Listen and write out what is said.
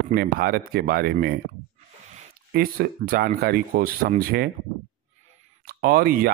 अपने भारत के बारे में इस जानकारी को समझें और।